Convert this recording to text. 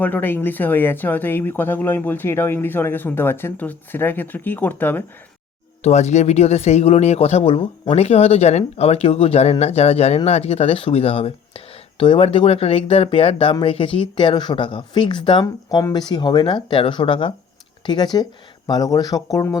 ওটা ইংলিশে হয়ে যাচ্ছে, হয়তো এই কথাগুলো আমি বলছি এটাও ইংলিশে অনেকে শুনতে পাচ্ছেন। তো সেটার ক্ষেত্রে কী করতে হবে, তো আজকের ভিডিওতে সেইগুলো নিয়ে কথা বলবো। অনেকে হয়তো জানেন, আবার কেউ কেউ জানেন না। যারা জানেন না আজকে তাদের সুবিধা হবে। তো এবার দেখুন একটা রেগদার পেয়ার, দাম রেখেছি 1300 টাকা, ফিক্স দাম, কম বেশি হবে না, 1300 টাকা, ঠিক আছে। ভালো করে শখ করুন।